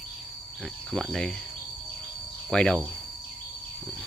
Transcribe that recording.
Đấy, các bạn đây quay đầu.